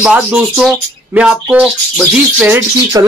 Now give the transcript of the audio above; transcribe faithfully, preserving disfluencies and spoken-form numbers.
बाद दोस्तों मैं आपको बजीज पैरेट की कलर।